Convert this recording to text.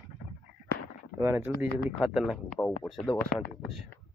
હવે આને જલ્દી જલ્દી ખાતર નાખીને પાવું પડશે, દવા છાંટવી પડશે.